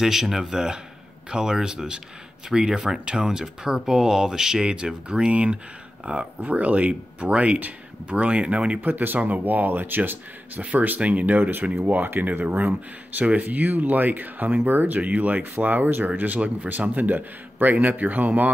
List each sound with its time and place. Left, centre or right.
0.0 s speech: centre
8.8 s speech: right